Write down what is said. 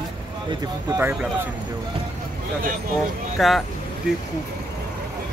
Et de vous préparer pour la prochaine vidéo. Ça c'est Orca Déco.